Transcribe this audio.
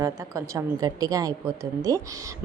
తర్వాత కొంచెం గట్టిగా అయిపోతుంది.